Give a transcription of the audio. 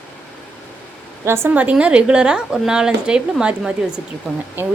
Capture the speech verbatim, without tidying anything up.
ரசம் பார்த்திங்கன்னா ரெகுலராக ஒரு நாலஞ்சு டைப்பில் மாற்றி மாற்றி வச்சுட்ருப்போங்க. எங்கள்.